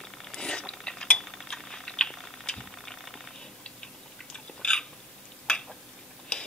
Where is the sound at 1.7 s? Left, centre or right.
Centre.